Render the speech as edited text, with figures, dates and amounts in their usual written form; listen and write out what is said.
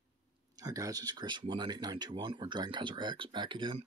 Hi guys, it's Chris 198921 or Dragon Kaiser X back again.